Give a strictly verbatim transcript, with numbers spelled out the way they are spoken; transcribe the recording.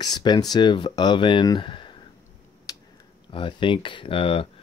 Expensive oven. I think uh,